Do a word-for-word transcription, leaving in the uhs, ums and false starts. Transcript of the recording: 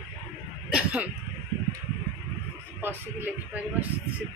ବସିକି ଲେଖିପାରିବ।